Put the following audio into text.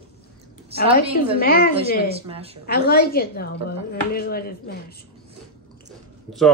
I like to smash it. Smasher. I like it though, but I need to let it smash. So.